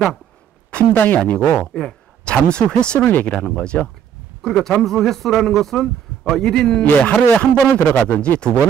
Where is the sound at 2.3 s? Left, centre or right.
Centre.